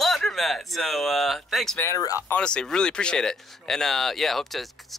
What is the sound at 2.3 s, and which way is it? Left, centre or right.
Speech, centre.